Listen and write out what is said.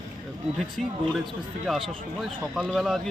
উঠেছি গৌড় এক্সপ্রেস থেকে আসার সময় সকালবেলা আজকে।